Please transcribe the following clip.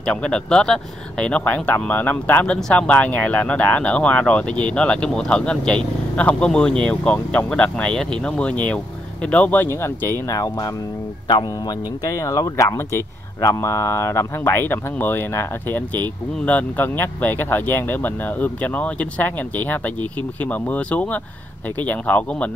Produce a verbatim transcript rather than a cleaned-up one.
Trồng cái đợt Tết á, thì nó khoảng tầm năm mươi tám đến sáu mươi ba ngày là nó đã nở hoa rồi, tại vì nó là cái mùa thuận anh chị, nó không có mưa nhiều. Còn trồng cái đợt này á, thì nó mưa nhiều. Thì đối với những anh chị nào mà trồng mà những cái lối rằm anh chị, rằm rằm tháng bảy, rằm tháng mười này nè, thì anh chị cũng nên cân nhắc về cái thời gian để mình ươm cho nó chính xác nha anh chị ha. Tại vì khi khi mà mưa xuống á, thì cái dạng thọ của mình.